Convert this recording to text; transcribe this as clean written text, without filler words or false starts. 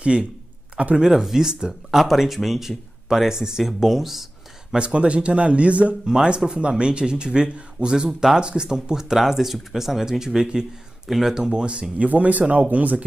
Que, à primeira vista, aparentemente, parecem ser bons, mas quando a gente analisa mais profundamente, a gente vê os resultados que estão por trás desse tipo de pensamento, a gente vê que ele não é tão bom assim. E eu vou mencionar alguns aqui.